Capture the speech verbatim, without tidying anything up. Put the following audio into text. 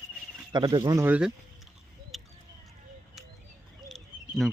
কাটা বেগুন ধরেছে।